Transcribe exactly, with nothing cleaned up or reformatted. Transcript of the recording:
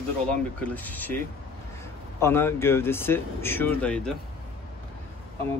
Olan bir kılıç çiçeği. Ana gövdesi şuradaydı. Ama